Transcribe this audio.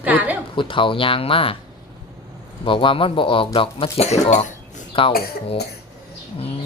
ผู้เฒ่ายางมา บอกว่ามันบ่ออกดอกมันสิไปออก96